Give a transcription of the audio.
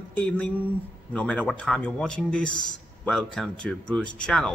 Evening, no matter what time you're watching this, welcome to Bruce Channel.